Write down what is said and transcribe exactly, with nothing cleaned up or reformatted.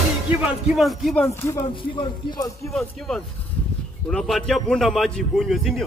Kivans, Kivans, Kivans, Kivans, Kivans, Kivans, Kivans, Kivans. Unapatia punda maji kunywe, si ndio?